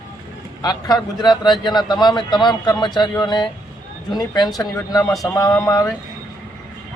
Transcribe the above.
આખા ગુજરાત રાજ્યના તમામે તમામ કર્મચારીઓને જૂની પેન્શન યોજનામાં સમાવવામાં આવે.